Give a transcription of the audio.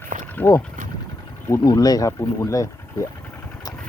โอ้ อุ่นๆเลยครับ อุ่นๆเลยเดี๋ยว